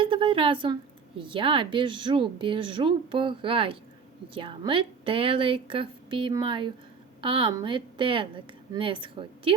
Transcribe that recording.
Давай разом. Я біжу, біжу по гаю, я метелика впіймаю, а метелик не схотів.